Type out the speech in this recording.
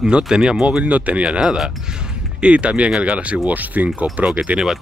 No tenía móvil, no tenía nada. Y también el Galaxy Watch 5 Pro, que tiene